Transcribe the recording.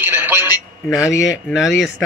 Que después Nadie está.